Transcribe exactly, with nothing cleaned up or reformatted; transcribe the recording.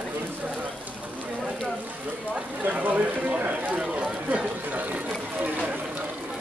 Tak dva litry ne.